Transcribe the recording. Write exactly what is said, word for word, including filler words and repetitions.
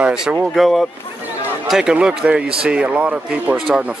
All right, so we'll go up, take a look there. You see a lot of people are starting to